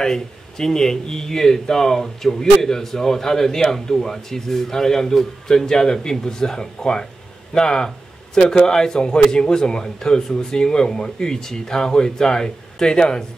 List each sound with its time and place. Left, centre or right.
0.0 s a man's voice: centre